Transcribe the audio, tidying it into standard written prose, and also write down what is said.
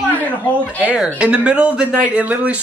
Even hold air. In the middle of the night, it literally